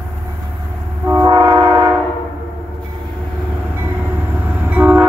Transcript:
(no speech)